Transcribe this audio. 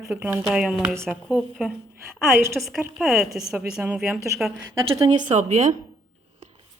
Wyglądają moje zakupy. A, jeszcze skarpety sobie zamówiłam. Też, znaczy to nie sobie.